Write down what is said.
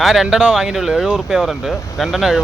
ആ രണ്ടെണ്ണം വാങ്ങിയിട്ടുള്ളൂ, 70 റുപ്യ പറഞ്ഞിട്ട് രണ്ടെണ്ണം.